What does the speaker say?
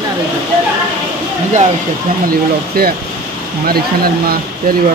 મજા આવશે. Family vlog છે. મારી ચેનલમાં પહેલી વાર.